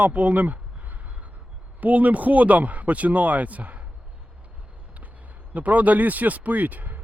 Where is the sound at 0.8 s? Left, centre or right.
Right.